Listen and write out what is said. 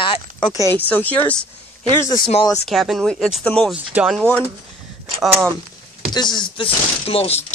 Okay, so here's the smallest cabin. It's the most done one. This is the most.